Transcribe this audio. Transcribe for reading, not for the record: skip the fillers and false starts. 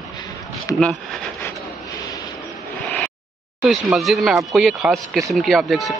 ना। तो इस मस्जिद में आपको ये ख़ास किस्म की आप देख सकते।